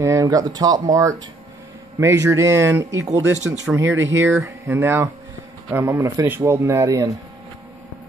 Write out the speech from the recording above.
And got the top marked, measured in equal distance from here to here, and now I'm going to finish welding that in.